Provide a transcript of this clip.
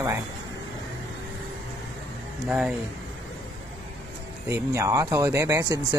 Các bạn. Đây, tiệm nhỏ thôi, bé bé xinh xinh.